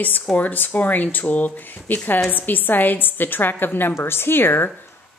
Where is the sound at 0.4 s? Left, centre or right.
Left.